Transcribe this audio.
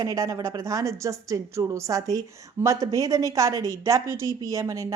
કેનેડાના વડાપ્રધાન Justin Trudeau સાથે મતભેદને કારણે ડેપ્યુટી પીએમ અને